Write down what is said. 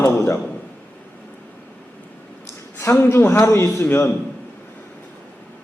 나눠보자고. 상중하로 있으면.